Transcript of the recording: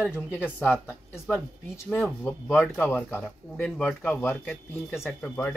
झुमके के साथ था, इस बार बीच में बर्ड का वर्क आ रहा है, वुडन बर्ड का वर्क है, 3 के सेट पे बर्ड।